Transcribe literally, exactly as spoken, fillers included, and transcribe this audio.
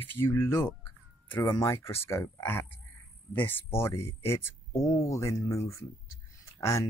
If you look through a microscope at this body, it's all in movement. And